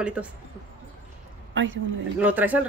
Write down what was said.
Ay, segundo. Lo traes al